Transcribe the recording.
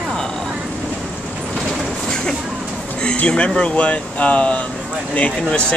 Do you remember what Nathan was saying?